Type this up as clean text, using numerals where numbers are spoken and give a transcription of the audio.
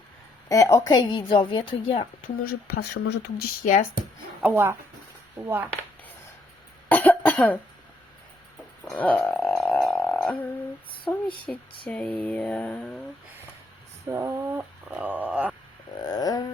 Okej, widzowie, to ja tu może patrzę, może tu gdzieś jest. Ała. Ała. Co mi się dzieje? Co?